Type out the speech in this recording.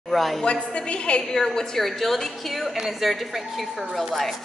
Right. What's the behavior? What's your agility cue? And is there a different cue for real life?